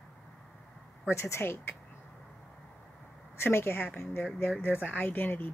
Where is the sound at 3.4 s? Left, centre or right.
Left.